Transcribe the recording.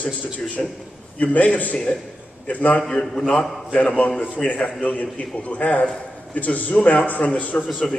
Institution. You may have seen it. If not, you're not then among the 3.5 million people who have. It's a zoom out from the surface of the